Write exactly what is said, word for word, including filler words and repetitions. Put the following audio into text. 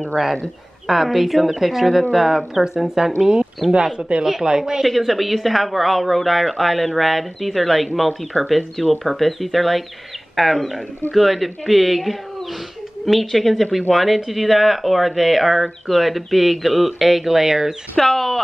Red, uh, based on the picture that the person sent me. And that's what they look like. Chickens that we used to have were all Rhode Island Red. These are like multi-purpose, dual purpose. These are like um, good big meat chickens if we wanted to do that, or they are good big egg layers. So